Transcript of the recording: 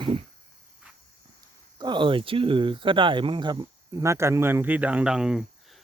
ก็เอ่ยชื่อก็ได้มั้งครับ นักการเมืองที่ดังๆ